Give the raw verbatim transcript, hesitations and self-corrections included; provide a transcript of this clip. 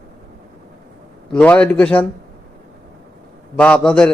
Lower education বা আপনাদের।